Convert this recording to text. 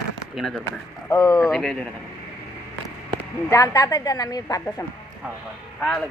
এখানে ধরবে না। ও। ধরে থাকো। যান তাড়াতাড়ি যান, আমি ভাত বসাম। হ্যাঁ হ্যাঁ।